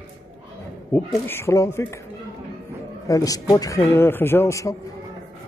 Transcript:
Hoepels, geloof ik. Hele sportgezelschap.